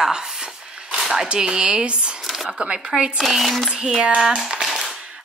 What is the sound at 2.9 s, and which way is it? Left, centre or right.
Speech, centre.